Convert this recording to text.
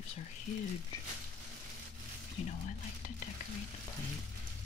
Are huge. You know, I like to decorate the plate.